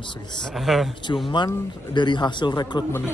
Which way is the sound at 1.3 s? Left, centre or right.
Centre.